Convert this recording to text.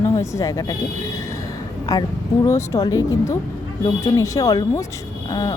হয়েছে জায়গাটাকে। আর পুরো স্টলে কিন্তু লোকজন এসে অলমোস্ট।